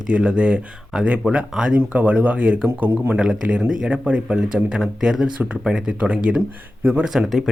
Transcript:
அதேபோல அதிமுக வலுவாக இருக்கும் கொங்கு மண்டலத்திலிருந்து எடப்பாடி பழனிசாமி தனது தேர்தல் சுற்றுப்பயணத்தை தொடங்கியதும் விமர்சனத்தை.